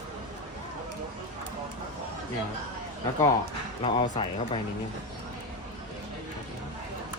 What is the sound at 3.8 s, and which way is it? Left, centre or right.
Speech, centre.